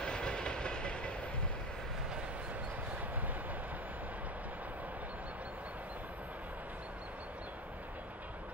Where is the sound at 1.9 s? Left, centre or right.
Centre.